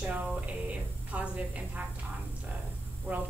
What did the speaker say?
Show a positive impact on the world.